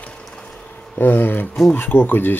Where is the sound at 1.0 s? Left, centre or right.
Left.